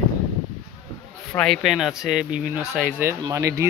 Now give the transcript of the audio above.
Fry pan আছে বিভিন্ন সাইজের, মানে।